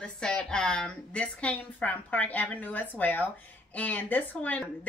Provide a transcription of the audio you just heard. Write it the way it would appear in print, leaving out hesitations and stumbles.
The set, this came from Park Avenue as well. And this one,